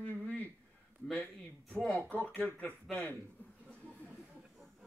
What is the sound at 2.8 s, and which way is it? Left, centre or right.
Speech, centre.